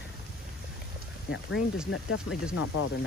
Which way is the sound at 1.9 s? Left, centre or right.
Left.